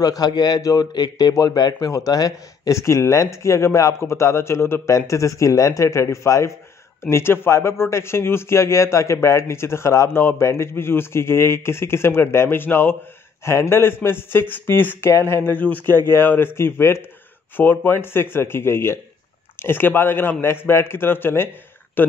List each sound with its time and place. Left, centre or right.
0.0 s a man's voice: left
1.9 s a man's voice: left